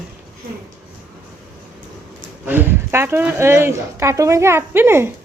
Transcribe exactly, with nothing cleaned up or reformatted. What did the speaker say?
Cartoon, এই cartoon মেখে আটবি না।